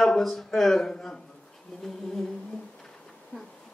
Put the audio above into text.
Was her, I'm a king.